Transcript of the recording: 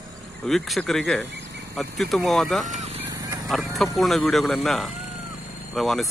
ವೀಕ್ಷಕರಿಗೆ ಅತ್ಯುತ್ತಮವಾದ ಅರ್ಥಪೂರ್ಣ ವಿಡಿಯೋಗಳನ್ನು ರವಾನಿಸ.